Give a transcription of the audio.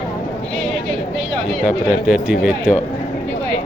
Kita berada di Wedok.